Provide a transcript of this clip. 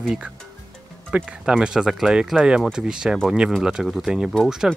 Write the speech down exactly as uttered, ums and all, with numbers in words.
Pyk, tam jeszcze zakleję klejem oczywiście, bo nie wiem, dlaczego tutaj nie było uszczelki.